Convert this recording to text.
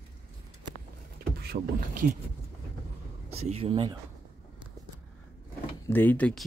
Deixa eu puxar o banco aqui, vocês verem melhor. Deita aqui.